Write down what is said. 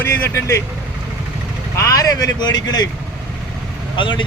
ചെയ്തിട്ടുണ്ട്. ആരെ ഇവര് പേടിക്കണേ? അതുകൊണ്ട്.